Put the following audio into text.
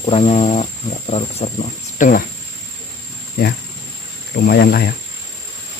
Ukurannya nggak terlalu besar teman, sedang lah ya, lumayan lah ya.